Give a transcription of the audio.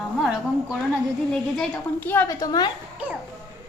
আমার ওরকম করো না, যদি লেগে যায় তখন কি হবে তোমার?